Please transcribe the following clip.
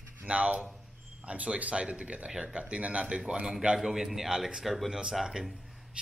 Now, I'm so excited to get a haircut. Tingnan natin kung anong gagawin ni Alex Carbonell sa akin.